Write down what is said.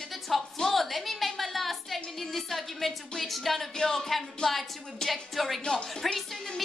To the top floor. Let me make my last statement in this argument to which none of y'all can reply to, object or ignore. Pretty soon the